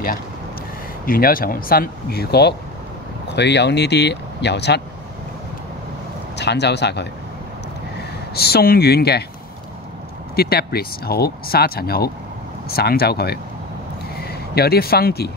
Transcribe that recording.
啊，原有牆身，如果佢有呢啲油漆，剷走晒佢。鬆軟嘅啲 debris 好，沙塵又好，省走佢。有啲 fungi。